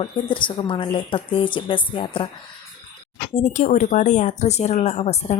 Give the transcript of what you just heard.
എന്തൊരു സുഖമാണല്ലേ, പ്രത്യേകിച്ച് ബസ് യാത്ര. എനിക്ക് ഒരുപാട് യാത്ര ചെയ്യാനുള്ള അവസരം.